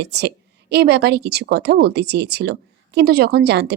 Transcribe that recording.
এ ব্যাপারে কিছু কথা বলতে চেয়েছিল, কিন্তু যখন জানতে